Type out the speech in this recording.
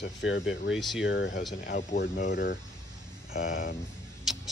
A fair bit racier, has an outboard motor.